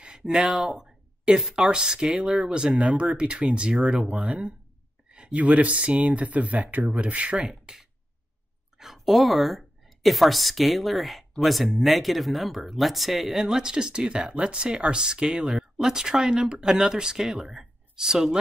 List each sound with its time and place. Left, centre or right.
0.0 s a sound: right
1.5 s speech: centre
5.0 s a sound: right
5.4 s speech: right
7.7 s speech: centre
8.7 s a woman's voice: centre